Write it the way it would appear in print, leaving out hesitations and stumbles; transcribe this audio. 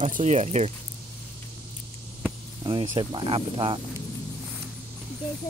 I said, yeah, here. I need to save my appetite.